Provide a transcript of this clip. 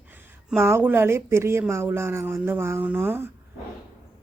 மாவுலாலே பெரிய மாவுலா நாங்கள் வந்து வாங்கினோம்.